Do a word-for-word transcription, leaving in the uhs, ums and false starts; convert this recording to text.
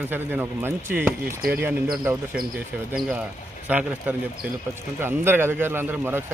సరే, దీని ఒక మంచి ఈ స్టేడియాన్ని indoor and outdoor stadium చేసే విధంగా సహకరిస్తారని చెప్పి తెలియపరచుకుంటూ అందరికి అధికారులు అందరూ మరొకసారి.